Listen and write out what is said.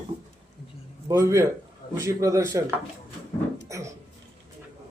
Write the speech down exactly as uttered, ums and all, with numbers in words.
भव्य कृषी प्रदर्शन.